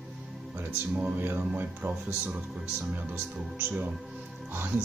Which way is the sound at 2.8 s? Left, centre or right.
Right.